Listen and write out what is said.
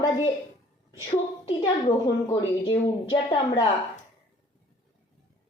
যে শক্তিটা গ্রহণ করি, যে ঊর্জাটা আমরা।